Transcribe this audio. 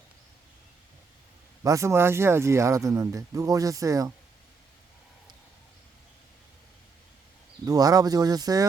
말씀을 하셔야지 알아듣는데. 누가 오셨어요? 누구 할아버지가 오셨어요?